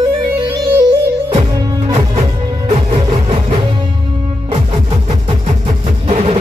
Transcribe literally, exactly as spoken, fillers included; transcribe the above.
(no speech)